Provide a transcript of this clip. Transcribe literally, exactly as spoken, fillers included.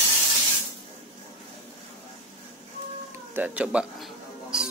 Kita coba.